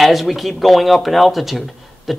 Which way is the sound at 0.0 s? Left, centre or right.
Centre.